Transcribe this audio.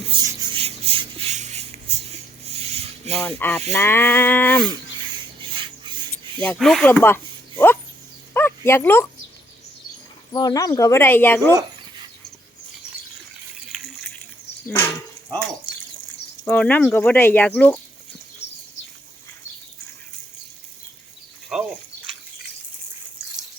นอนอาบน้ำ อยากลุกแล้วบ่ โอ๊ะ อยากลุก เว้านำก็บ่ได้ อยากลุก เอา เว้านำก็บ่ได้ อยากลุก เอา